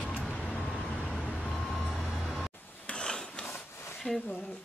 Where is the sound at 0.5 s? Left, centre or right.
Left.